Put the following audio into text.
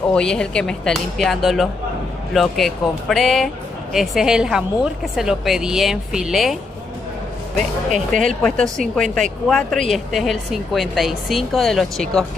Hoy es el que me está limpiando lo que compré. Ese es el jamur que se lo pedí en filé. Este es el puesto 54 y este es el 55 de los chicos.